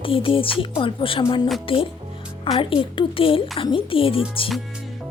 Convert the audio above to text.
দিয়ে দিয়েছি অল্প সামান্য তেল, আর একটু তেল আমি দিয়ে দিচ্ছি।